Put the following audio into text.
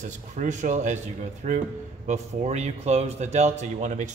This is crucial as you go through. Before you close the delta, you want to make